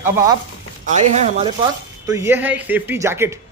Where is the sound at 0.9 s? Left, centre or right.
Right.